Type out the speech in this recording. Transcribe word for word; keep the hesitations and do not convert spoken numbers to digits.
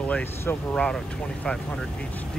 Silverado twenty-five hundred H D.